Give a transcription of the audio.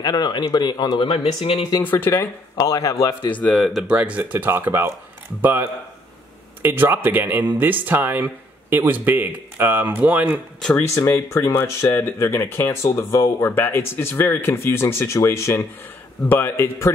I don't know, anybody on the way, am I missing anything for today? All I have left is the Brexit to talk about. But it dropped again, and this time it was big. One, Theresa May pretty much said they're going to cancel the vote or back. It's a very confusing situation, but it pretty